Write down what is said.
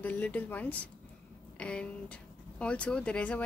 The little ones. And also the reservoir.